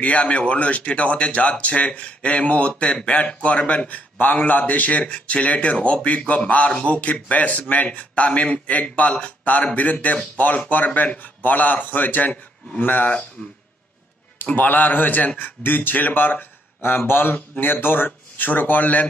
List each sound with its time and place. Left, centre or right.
0.0 s a man's voice: left
13.4 s speech: left
14.4 s a man's voice: left